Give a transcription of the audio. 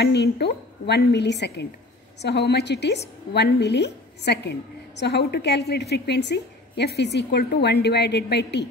1 into 1 millisecond. So how much it is? 1 millisecond. So how to calculate frequency? F is equal to 1 divided by T.